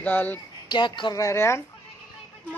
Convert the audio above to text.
फिलहाल क्या कर रहा है रेहान?